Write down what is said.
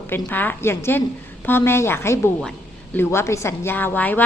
เป็นพระอย่างเช่น พ่อแม่อยากให้บวชหรือว่าไปสัญญาไว้ว่า